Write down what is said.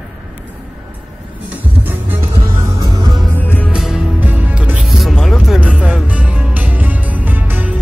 Тут самолеты летают.